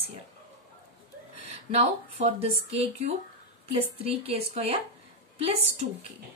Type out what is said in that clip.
Here. Now for this k cube plus 3k square plus 2k.